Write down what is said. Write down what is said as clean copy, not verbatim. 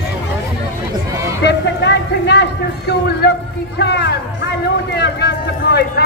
The St. National School Lucky Charms. Hello there, girls and boys.